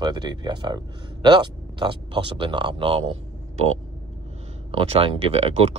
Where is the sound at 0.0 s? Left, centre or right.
Centre.